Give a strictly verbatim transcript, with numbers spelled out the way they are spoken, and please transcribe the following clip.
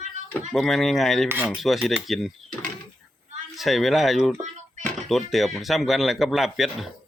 บ่แม่นง่ายๆเด้พี่น้องซั่วสิได้กิน ใช้เวลาอยู่ โดนเติบซ้ำกันแหละกับลาบเป็ด